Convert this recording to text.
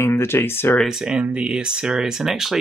The G series and the S series, and actually